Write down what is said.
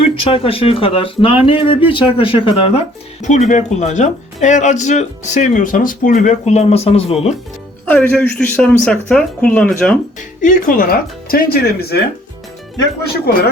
3 çay kaşığı kadar nane ve 1 çay kaşığı kadar da pul biber kullanacağım. Eğer acı sevmiyorsanız pul biber kullanmasanız da olur. Ayrıca 3 diş sarımsak da kullanacağım. İlk olarak tenceremize yaklaşık olarak